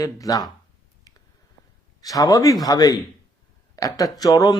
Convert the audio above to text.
না। স্বাভাবিকভাবেই একটা চরম।